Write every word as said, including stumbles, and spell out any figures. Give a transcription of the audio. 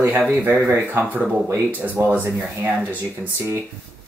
Really heavy, very, very comfortable weight, as well as in your hand, as you can see.